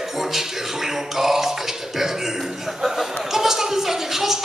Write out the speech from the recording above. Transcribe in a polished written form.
Écoute, j't'ai joué aux cartes et j't'ai perdu. Comint t'as pu faire des choses?